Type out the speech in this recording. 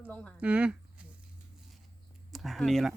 นี่ละ